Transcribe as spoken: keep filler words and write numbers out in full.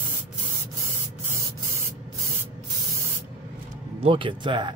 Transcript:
Look at that.